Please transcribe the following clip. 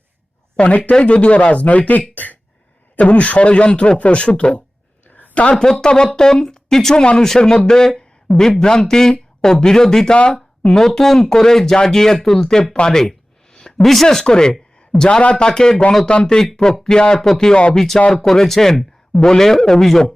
অনেকটাই যদিও রাজনৈতিক এবং ষড়যন্ত্র প্রসূত। তার প্রত্যাবর্তন কিছু মানুষের মধ্যে বিভ্রান্তি ও বিরোধিতা নতুন করে জাগিয়ে তুলতে পারে, বিশেষ করে যারা তাকে গণতান্ত্রিক প্রক্রিয়ার প্রতি অবিচার করেছেন বলে অভিযোগ।